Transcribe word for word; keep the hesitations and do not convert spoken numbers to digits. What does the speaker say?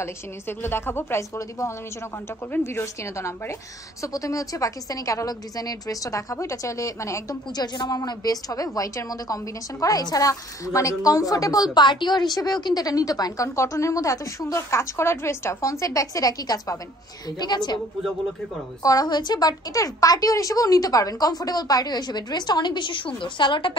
Collection news এগুলো দেখাবো, price বলে দিব, অনলাইনের জন্য কন্ট্যাক্ট করবেন ভিডিওর স্ক্রিনে দেওয়া নাম্বারে। সো প্রথমে হচ্ছে পাকিস্তানি ক্যাটালগ ডিজাইনের ড্রেসটা দেখাবো। এটা চাইলে মানে একদম পূজার জন্য আমার মনে হয় বেস্ট হবে, হোয়াইটের মধ্যে কম্বিনেশন করা। এছাড়া মানে comfortable party wear হিসেবেও কিন্তু এটা নিতে পারেন, কারণ কটনের মধ্যে এত সুন্দর কাজ করা ড্রেসটা front side back side একই কাজ পাবেন, ঠিক আছে? পূজা উপলক্ষে করা হয়েছে করা হয়েছে বাট এটা পার্টি ওয়ার হিসেবেও নিতে পারবেন, comfortable party wear হিসেবে। ড্রেসটা অনেক বেশি সুন্দর, সালোয়ারটা।